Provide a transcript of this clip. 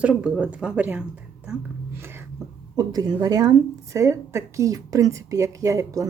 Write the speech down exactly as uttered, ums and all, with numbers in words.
Зробила два варіанти. Так? Один варіант — це такий, в принципі, як я і планувала.